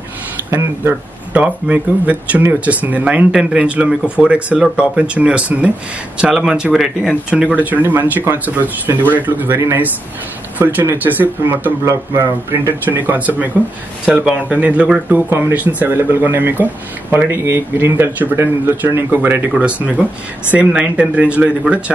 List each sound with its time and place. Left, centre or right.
0.5 s speech: right
1.3 s speech: centre
11.8 s speech: right
20.5 s speech: centre